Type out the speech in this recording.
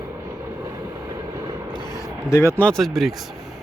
19 брікс.